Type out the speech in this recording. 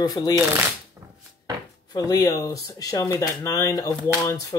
For Leos. For Leos, show me that Nine of Wands for